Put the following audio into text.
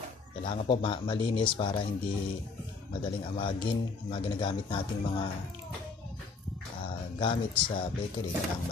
Kailangan po malinis para hindi madaling amagin yung mga ginagamit nating mga gamit sa bakery. Kailangan.